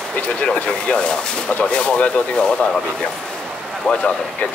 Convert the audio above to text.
你像这两双鱼仔尔，啊，昨天某个倒顶个，我等下共卖掉，无爱食的。